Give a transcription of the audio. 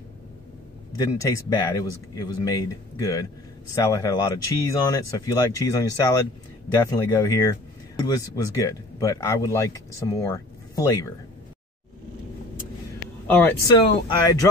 Didn't taste bad. It was made good. Salad had a lot of cheese on it, so if you like cheese on your salad, definitely go here. Food was good, but I would like some more flavor. All right, so I dropped